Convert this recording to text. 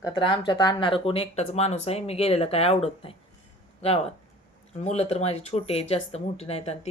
का तर आमच्यात आणणारं कोण एकटाच माणूस आहे, मी गेलेलं काय आवडत नाही गावात. मुलं तर माझी छोटी आहेत, जास्त मोठी नाहीत आणि ती.